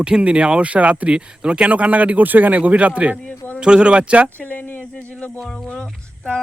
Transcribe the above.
কঠিন দিনে অমাবস্যা রাত্রি তোমরা কেন কান্নাকাটি করছো এখানে গভীর রাত্রে? ছোট ছোট বাচ্চা ছেলে নিয়ে এসেছিল বড় বড়, তারা।